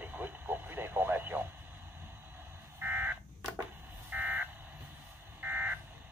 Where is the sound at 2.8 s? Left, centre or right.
Right.